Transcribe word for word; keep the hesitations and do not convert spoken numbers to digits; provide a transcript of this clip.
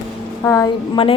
ಮನೆ.